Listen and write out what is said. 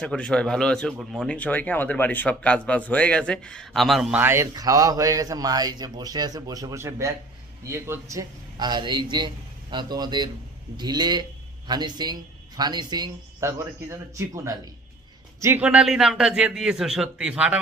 আশা করি সবাই ভালো আছো। গুড মর্নিং সবাইকে। আমাদের বাড়ির সব কাজ বাজ হয়ে গেছে, আমার মায়ের খাওয়া হয়ে গেছে। মা এই যে বসে আছে, বসে বসে ব্যাগ ইয়ে করছে। আর এই যে তোমাদের ঢিলে হানি সিং, ফানি সিং, তারপরে কি যেন চিকুন আলী, চিকুন আলী নামটা যে দিয়েছো সত্যি ফাটা।